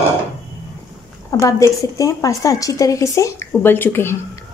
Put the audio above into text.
अब आप देख सकते हैं पास्ता अच्छी तरीके से उबल चुके हैं।